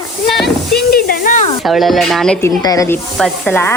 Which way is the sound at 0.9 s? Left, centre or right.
Left.